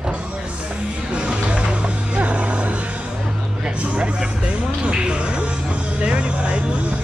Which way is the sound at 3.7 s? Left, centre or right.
Right.